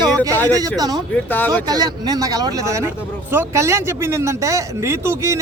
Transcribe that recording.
Okay, ఇదే చెప్తాను. So Kalyan, నేను నాకు అలవాట్లేదు కానీ, సో కళ్యాణ్ చెప్పింది ఏంటంటే రీతుకి.